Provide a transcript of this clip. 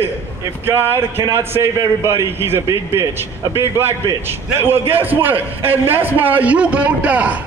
If God cannot save everybody, he's a big bitch. A big black bitch. Well, guess what? And that's why you gonna die.